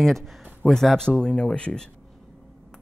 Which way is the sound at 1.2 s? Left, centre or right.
Centre.